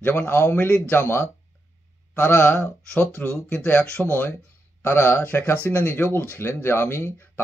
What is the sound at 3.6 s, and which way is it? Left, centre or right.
Speech, left.